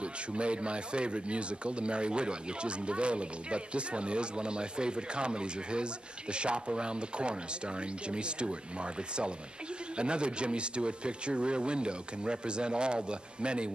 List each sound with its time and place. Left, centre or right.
0.0 s speech: right